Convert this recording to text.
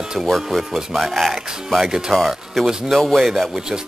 To work with was my axe, my guitar. There was no way that with just